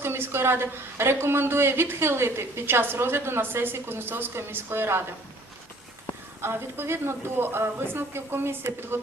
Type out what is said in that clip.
Міської ради рекомендує відхилити під час розгляду на сесії Кузнецовської міської ради. Відповідно до висновків комісія підготувала.